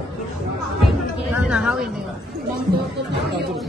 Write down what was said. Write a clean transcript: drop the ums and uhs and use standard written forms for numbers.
Nang na hau ni.